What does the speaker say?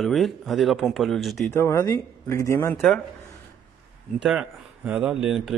L'huile، هذه la pompe à l'huile الجديدة وهذه القديمة نتاع هذا اللي.